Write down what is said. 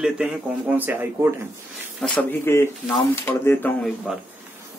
लेते हैं कौन कौन से हाई कोर्ट हैं, मैं सभी के नाम पढ़ देता हूं एक बार।